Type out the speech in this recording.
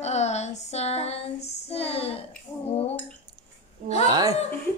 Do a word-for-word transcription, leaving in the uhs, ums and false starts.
二三四五。来。